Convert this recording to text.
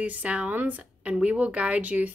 Sounds, and we will guide you